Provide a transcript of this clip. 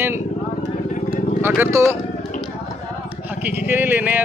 अगर तो हकीकी के लिए लेने हैं।